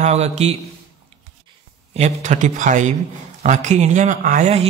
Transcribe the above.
होगा कि F-35 आखिर इंडिया में आया ही।